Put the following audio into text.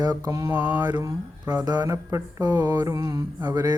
രാജാക്കന്മാരും പ്രധാനപ്പെട്ടോരും അവരെ.